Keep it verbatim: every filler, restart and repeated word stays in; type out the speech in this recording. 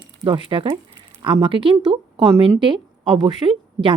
দশ টাকায়? আমাকে কিন্তু কমেন্টে অবশ্যই জানাবেন।